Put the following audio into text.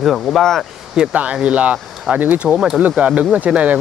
Hưởng của bác ạ. Hiện tại thì là những cái chỗ mà cháu Lực đứng ở trên này này.